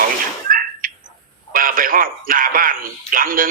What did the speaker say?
ว่าไปฮอดหน้าบ้านหลังหนึ่ง